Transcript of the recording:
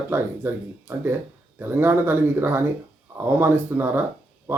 అట్లాగే జరిగింది. అంటే తెలంగాణ తల్లి విగ్రహాన్ని అవమానిస్తున్నారా?